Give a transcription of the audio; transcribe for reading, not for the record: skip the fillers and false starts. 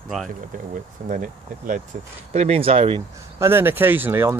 Right. Give it a bit of width, and then it led to... But it means Irene. And then occasionally on